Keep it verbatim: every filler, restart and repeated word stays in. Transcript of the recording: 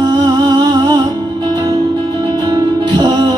(no speech)